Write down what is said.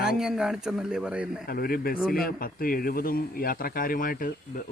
ആംഗ്യം കാണിച്ചെന്നല്ലേ പറയുന്നത്. ഒരു ബസ്സിൽ 10-70 യാത്രക്കാരുമായിട്ട്.